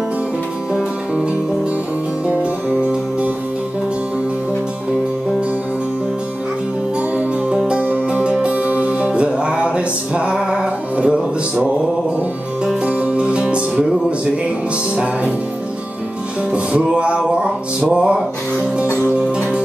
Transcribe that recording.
The hardest part of the soul is losing sight of who I once was.